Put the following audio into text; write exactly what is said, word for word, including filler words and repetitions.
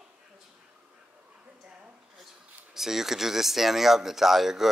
So you could do this standing up, Natalia. Good.